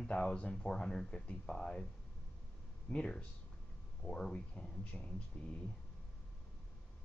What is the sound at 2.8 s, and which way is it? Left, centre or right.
Speech, centre.